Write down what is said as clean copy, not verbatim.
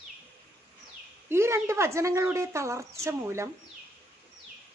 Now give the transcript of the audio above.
ഈ രണ്ട് വചനങ്ങളുടെ തളർച്ച മൂലം.